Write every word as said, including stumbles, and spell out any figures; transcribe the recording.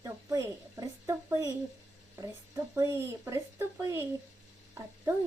Приступи, приступи, приступи, приступи. А той.